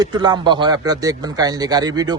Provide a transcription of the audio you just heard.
একটু লম্বা হয়, আপনারা দেখবেন কাইন্ডলি গাড়ির ভিডিও।